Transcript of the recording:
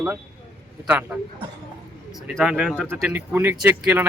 इथं आणला आणि इथं आणल्यानंतर तर त्यांनी कुणी चेक केलं नाही.